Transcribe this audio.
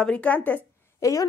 Fabricantes. Ellos.